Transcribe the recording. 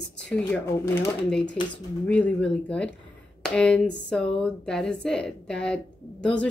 To your oatmeal, and they taste really, really good. And so that is it. Those are